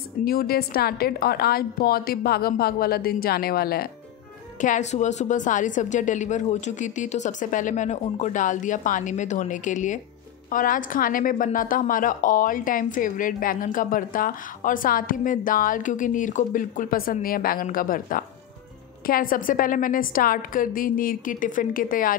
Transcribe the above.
New day started और आज बहुत ही भागम भाग वाला दिन जाने वाला है। खैर सुबह सुबह सारी सब्जियां डिलीवर हो चुकी थी, तो सबसे पहले मैंने उनको डाल दिया पानी में धोने के लिए। और आज खाने में बनना था हमारा all time favourite बैंगन का भरता और साथ ही में दाल, क्योंकि नीर को बिल्कुल पसंद नहीं है बैंगन का भरता। खैर सबसे पहले मैंने स्टार्ट कर दी नीर की टिफ़िन की तैयारी।